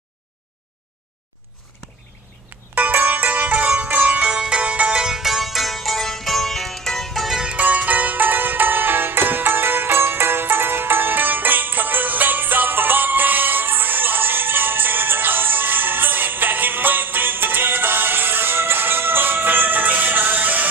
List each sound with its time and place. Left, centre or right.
2.7 s music: right
5.0 s music: centre
7.5 s music: right